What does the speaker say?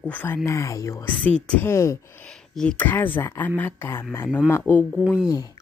Okufanayo sithe lichaza amagama noma okunye.